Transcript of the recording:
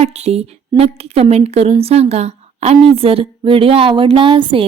वाटली नक्की कमेंट करून सांगा आणि जर व्हिडिओ आवडला असेल.